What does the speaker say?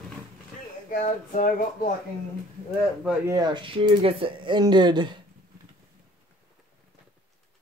God, sorry about blocking that, but yeah, she gets ended.